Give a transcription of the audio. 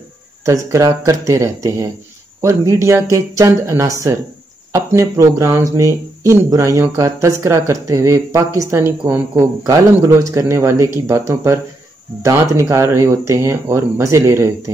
तज़किरा करते रहते हैं और मीडिया के चंद अनासर अपने प्रोग्राम्स में इन बुराइयों का तज़किरा करते हुए पाकिस्तानी कौम को गालम गलोच करने वाले की बातों पर दांत निकाल रहे होते हैं और मज़े ले रहे होते हैं।